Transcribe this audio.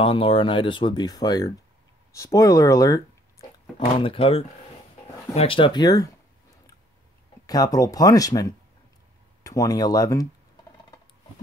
John Laurinitis would be fired. Spoiler alert on the cover. Next up here, Capital Punishment, 2011.